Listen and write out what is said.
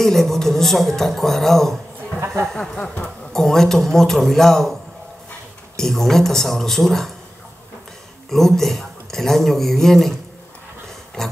La hipotenusa que está cuadrado con estos monstruos a mi lado y con esta sabrosura. Lourdes, el año que viene, la